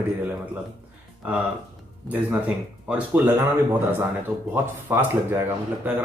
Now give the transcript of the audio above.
Material है, मतलब there is nothing. और इसको लगाना भी बहुत आसान है, तो बहुत फास्ट लग जाएगा। मुझे लगता है अगर।